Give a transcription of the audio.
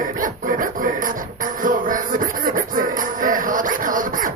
Caress it and hug, hug.